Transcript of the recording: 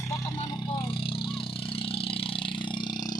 Baka mano ka.